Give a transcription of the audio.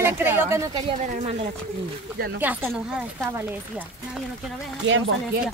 Le creyó que no quería ver a Armando la chiquilina. Ya no. Que hasta enojada estaba, le decía. No, yo no quiero ver. ¿Quién, vos? ¿Quién?